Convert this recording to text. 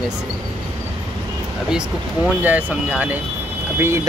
से। अभी इसको कौन जाए समझाने। अभी।